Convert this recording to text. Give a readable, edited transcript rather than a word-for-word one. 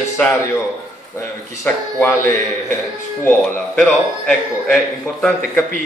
Necessario chissà quale scuola, però ecco, è importante capire.